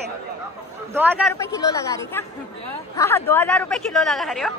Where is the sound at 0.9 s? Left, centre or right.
Centre.